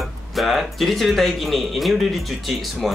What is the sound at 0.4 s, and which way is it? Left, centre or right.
Speech, centre.